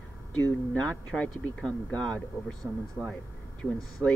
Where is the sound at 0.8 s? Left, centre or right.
Centre.